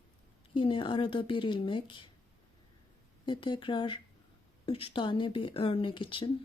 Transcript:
Yine arada bir ilmek ve tekrar 3 tane bir örnek için.